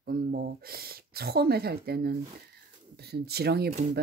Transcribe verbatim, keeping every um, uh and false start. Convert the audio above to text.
뭐 처음에 살 때는 무슨 지렁이 분변.